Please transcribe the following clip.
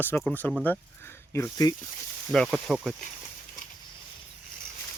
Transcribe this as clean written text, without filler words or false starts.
ಅನ್ನೋ ಸಂಬಂಧ ಈ ರೀತಿ ಬೆಳ್ಕೊತ ಹೋಗ್ತೈತಿ.